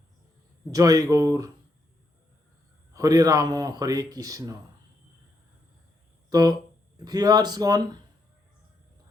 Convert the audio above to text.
জয় গৌর, হরে রাম হরে কৃষ্ণ। তো ভিউয়ার্সগণ,